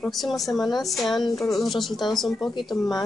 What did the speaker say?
Próxima semana sean los resultados un poquito más.